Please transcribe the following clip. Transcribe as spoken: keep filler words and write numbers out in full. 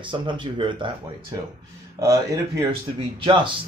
Sometimes you hear it that way too. Uh, it appears to be just.